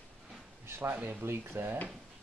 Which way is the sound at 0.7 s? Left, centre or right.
Right.